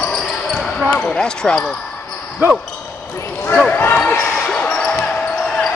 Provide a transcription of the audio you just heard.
Oh, that's travel. Go! Go!